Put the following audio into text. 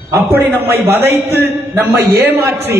அப்படி நம்மை வதைத்து நம்மை ஏமாற்றி.